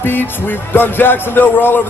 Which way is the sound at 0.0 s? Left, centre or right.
Left.